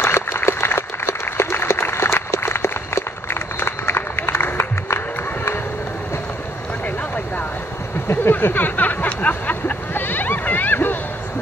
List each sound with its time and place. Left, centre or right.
0.0 s applause: left
4.8 s music: left
8.1 s a sound: left